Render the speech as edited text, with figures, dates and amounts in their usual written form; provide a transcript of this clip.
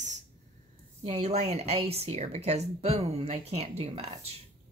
You know, you lay an ace here because, boom, they can't do much.